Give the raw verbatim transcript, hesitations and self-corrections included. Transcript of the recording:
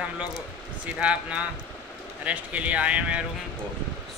हम लोग सीधा अपना रेस्ट के लिए आए हैं रूम।